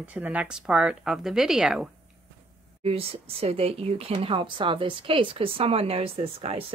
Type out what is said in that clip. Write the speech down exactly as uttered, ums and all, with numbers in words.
To the next part of the video so that you can help solve this case, because someone knows this guy. So